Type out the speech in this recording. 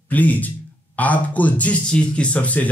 please आपको जिस चीज की सबसे